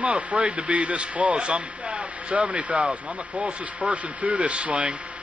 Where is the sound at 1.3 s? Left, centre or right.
Right.